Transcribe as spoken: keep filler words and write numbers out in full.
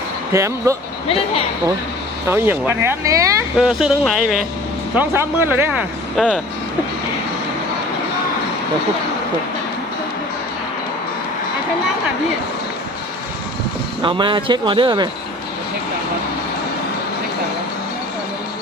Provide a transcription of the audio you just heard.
แถมรถ ไม่ได้แถม โอ้ยเอาอีหยังวะ กระแถมนี้ เออซื้อตั้งหลายไหม สองสามหมื่นเลยเนี่ยฮะ เออ อ่ะฉันนั่งค่ะพี่ เอามาเช็คออเดอร์ไหม เช็คตังค์ครับเช็คตังค์ครับ